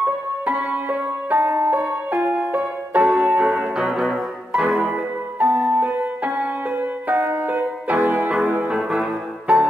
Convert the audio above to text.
(no speech)